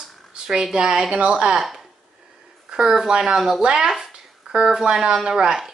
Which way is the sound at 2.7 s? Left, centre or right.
Centre.